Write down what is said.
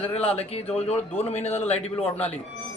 नजरेला आलं की जवळजवळ 2 महिने झालं लाईट बिल वाढून आली.